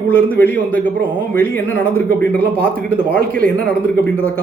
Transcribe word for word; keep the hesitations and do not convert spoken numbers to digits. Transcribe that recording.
இருந்து வெளியே வந்ததுக்கப்புறம் வெளியே என்ன நடந்திருக்கு அப்படின்றதெல்லாம் பார்த்துக்கிட்டு, இந்த வாழ்க்கையில் என்ன நடந்திருக்கு அப்படின்றத.